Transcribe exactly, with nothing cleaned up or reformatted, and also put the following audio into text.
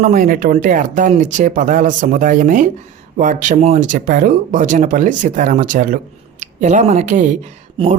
పూర్ణమైనటువంటి అర్థాన్నిచ్చే పదాల సముదాయమే వాక్యము అని చెప్పారు భోజనపల్లి సీతారామాచార్యులు. ఇలా మనకి మూడు.